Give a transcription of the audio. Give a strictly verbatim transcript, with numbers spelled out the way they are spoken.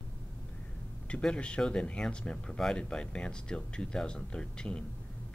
To better show the enhancement provided by Advance Steel two thousand thirteen,